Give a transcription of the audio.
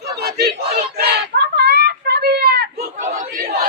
দফা এক, দাবি এক।